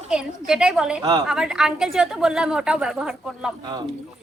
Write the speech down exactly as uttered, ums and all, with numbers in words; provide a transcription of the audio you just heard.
যেটাই বলে, হ্যাঁ। আমার আঙ্কেল যেহেতু বললাম ওটাও ব্যবহার করলাম। হ্যাঁ।